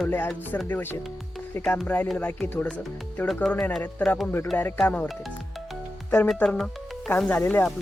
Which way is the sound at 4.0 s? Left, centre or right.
Centre.